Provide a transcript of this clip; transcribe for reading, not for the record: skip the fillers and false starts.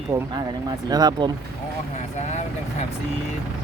ผม มากันยังมาสี่ นะครับผม อ๋อหาซะมันจังหาสี่